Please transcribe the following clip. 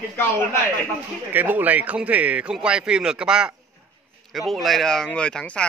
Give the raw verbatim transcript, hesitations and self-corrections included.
Cái vụ này không thể không quay phim được các bác ạ. Cái vụ này là người thắng sàn.